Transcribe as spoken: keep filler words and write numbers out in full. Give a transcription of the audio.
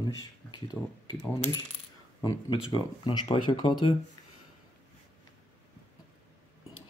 Nicht, geht auch, geht auch nicht. Mit sogar einer Speicherkarte.